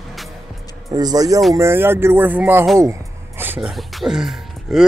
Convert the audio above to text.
It's like, yo, man, y'all get away from my hoe.